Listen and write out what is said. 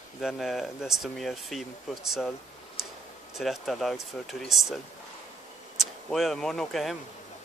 Den är desto mer finputsad, tillrättalagd för turister. Och i övermorgon åka hem.